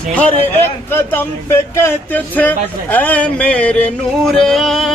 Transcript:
हर एक कदम पे कहते थे ऐ मेरे नूरे।